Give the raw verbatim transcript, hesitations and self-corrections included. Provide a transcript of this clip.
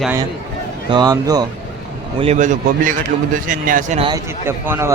અહીંયા. તો આમ જો, ઓલી બધું પબ્લિક એટલું બધું છે ને, ત્યાં છે ને અહીંથી જ તે ફોન.